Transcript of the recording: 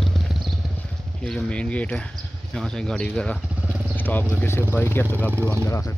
ये जो main gate है, यहाँ से गाड़ी वगैरह स्टॉप करके सिर्फ बाइक ही तक आप जो अंदर आ सकते।